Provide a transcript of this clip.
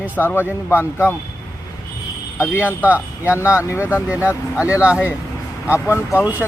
सार्वजनिक बांधकाम अभियंता यांना निवेदन देण्यात आलेलं आहे. आपण पाहू.